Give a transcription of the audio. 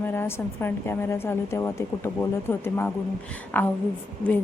असेल, front camera चालू, तेव्हा ते कुठं बोलत होते मागून.